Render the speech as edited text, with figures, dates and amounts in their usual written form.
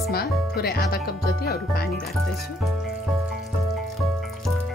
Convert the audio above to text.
यसमा थोरै आधा कप जति अरू पानी राख्दैछु।